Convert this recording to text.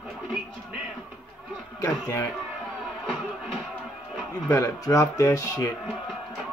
God damn it. You better drop that shit.